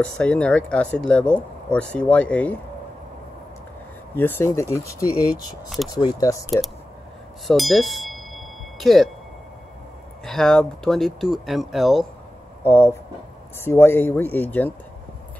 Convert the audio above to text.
Cyanuric acid level, or CYA, using the HTH 6-way test kit. So this kit have 22 ml of CYA reagent.